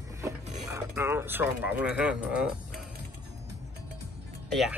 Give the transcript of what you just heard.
Đó, xoăn bọng này ha. Đó. Dạ.